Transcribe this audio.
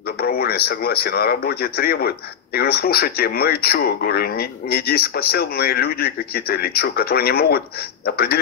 Добровольное согласие на работе требует. Я говорю, слушайте, мы что, говорю, недееспособные люди какие-то или что, которые не могут определить.